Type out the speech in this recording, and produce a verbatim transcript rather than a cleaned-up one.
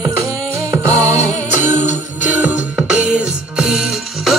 All to do is keep.